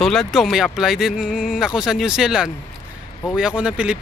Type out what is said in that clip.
Tulad ko, may apply din ako sa New Zealand. Uuwi ako ng Pilipinas.